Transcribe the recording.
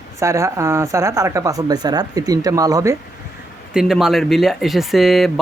4 হাত, আর একটা 5 হাত বাই 4 হাত। এই তিনটে মাল হবে। তিনটে মালের বিলে এসেছে।